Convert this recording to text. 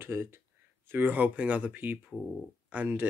Through helping other people, and